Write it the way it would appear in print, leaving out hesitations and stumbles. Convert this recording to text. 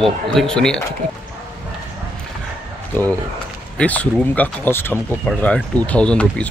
वो सुनिए, तो इस रूम का कॉस्ट हमको पड़ रहा है 2000 रुपीज़।